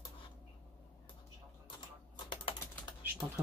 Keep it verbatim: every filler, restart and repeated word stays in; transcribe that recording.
Je suis en train